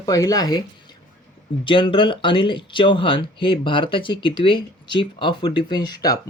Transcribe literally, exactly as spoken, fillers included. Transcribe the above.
पहिला आहे, जनरल अनिल चौहान हे भारताचे कितवे chief of defence staff?